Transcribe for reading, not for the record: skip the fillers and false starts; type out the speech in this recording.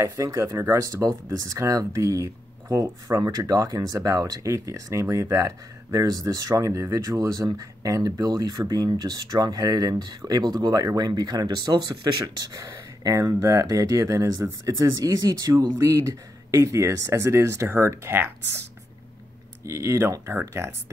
I think of in regards to both of this is kind of the quote from Richard Dawkins about atheists, namely that there's this strong individualism and ability for being just strong-headed and able to go about your way and be kind of just self-sufficient. And that the idea then is that it's as easy to lead atheists as it is to herd cats. You don't herd cats.